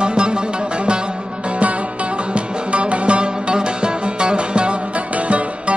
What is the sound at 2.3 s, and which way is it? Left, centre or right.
Music, right.